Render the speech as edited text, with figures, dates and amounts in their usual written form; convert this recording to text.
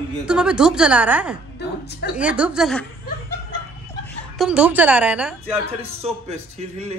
तुम अभी धूप जला रहा है, ये धूप जला, तुम धूप जला रहा है ना? See, Archer is so pissed.